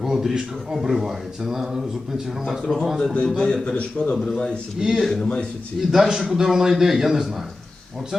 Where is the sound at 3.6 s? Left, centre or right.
Left.